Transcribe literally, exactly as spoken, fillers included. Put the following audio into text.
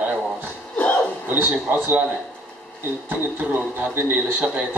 Weli siin ku codsadaane inti inta roogta haddii niila shaqeyta.